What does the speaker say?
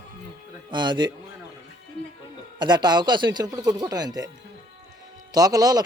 అది అది అట్లా అవకాశం ఇచ్చినప్పుడు కొట్టుకోవటం అంతే. తోకలో.